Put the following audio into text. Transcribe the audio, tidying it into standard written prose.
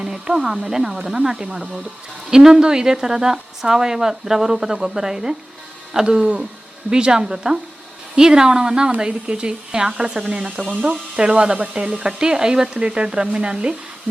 ನೆನೆ ಇಟ್ಟು ಆಮೇಲೆ ನಾವು ಅದನ್ನು ನಾಟಿ ಮಾಡ್ಬೋದು. ಇನ್ನೊಂದು ಇದೇ ಥರದ ಸಾವಯವ ದ್ರವರೂಪದ ಗೊಬ್ಬರ ಇದೆ, ಅದು ಬೀಜಾಮೃತ. ಈ ದ್ರಾವಣವನ್ನು ಒಂದು 5 kg ಆಕಳ ಸಗಣಿಯನ್ನು ತಗೊಂಡು ತೆಳುವಾದ ಬಟ್ಟೆಯಲ್ಲಿ ಕಟ್ಟಿ 50 ಲೀಟರ್ ಡ್ರಮ್ಮಿನಲ್ಲಿ.